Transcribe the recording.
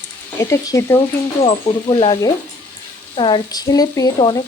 এটা খেতেও কিন্তু অপূর্ব লাগে, আর খেলে পেট অনেক।